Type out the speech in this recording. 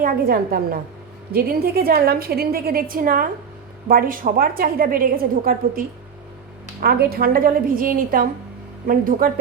আগে জানতাম না। যেদিন থেকে জানলাম সেদিন থেকে দেখছি না, বাড়ির সবার চাহিদা বেড়ে গেছে ধোকার প্রতি। আগে ঠান্ডা জলে ভিজিয়ে নিতাম, মানে ধোকার।